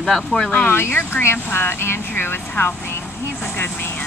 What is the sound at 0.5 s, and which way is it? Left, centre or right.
Speech, left.